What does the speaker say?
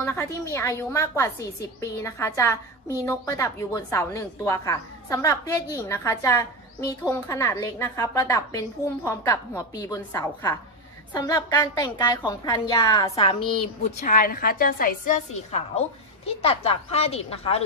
นะคะที่มีอายุมากกว่า 40 ปีนะคะ จะมีนกประดับอยู่บนเสา1ตัวค่ะสำหรับเพศหญิงนะคะ จะมีธงขนาดเล็กนะคะ ประดับเป็นพุ่มพร้อมกับหัวปีบนเสาค่ะสำหรับการแต่งกายของภรรยาสามีบุตรชายนะคะ จะใส่เสื้อสีขาวที่ตัดจากผ้าดิบนะคะ